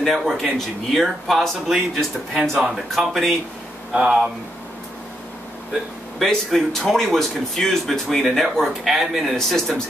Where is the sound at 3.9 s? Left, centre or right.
Centre.